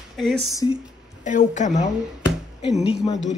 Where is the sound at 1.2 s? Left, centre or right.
Left.